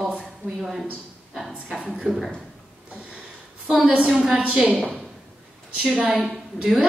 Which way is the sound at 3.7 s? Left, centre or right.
Right.